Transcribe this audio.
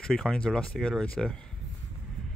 Three coins are lost together, I'd say.